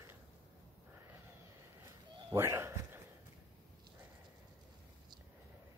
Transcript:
Bueno.